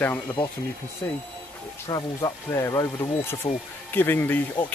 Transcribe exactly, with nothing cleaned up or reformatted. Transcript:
Down at the bottom you can see it travels up there over the waterfall, giving the